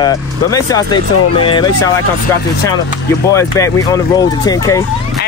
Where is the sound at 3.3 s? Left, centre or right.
Centre.